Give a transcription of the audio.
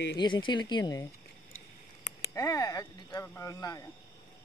Iya sing cilik ini. Di ya.